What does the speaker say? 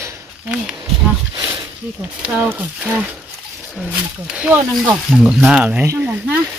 Đây, đi có sâu có xa rồi có chua năng gọt. Năng gọt na đấy. Năng gọt na.